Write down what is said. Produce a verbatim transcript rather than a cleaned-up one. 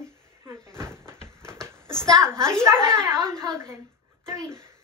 Okay. Stop. How do you Subscribe and I unhug him. Three.